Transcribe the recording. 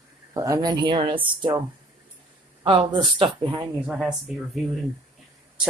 But I'm in here and it's still, all this stuff behind me is what has to be reviewed and